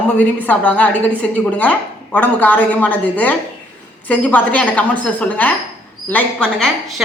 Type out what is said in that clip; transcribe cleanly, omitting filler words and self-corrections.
ரொம்ப விரும்பி சாப்பிடுவாங்க. அடிக்கடி செஞ்சு கொடுங்க. உடம்புக்கு ஆரோக்கியமானது இது. செஞ்சு பார்த்துட்டு எனக்கு கமெண்ட்ஸில் சொல்லுங்கள். லைக் பண்ணுங்கள்.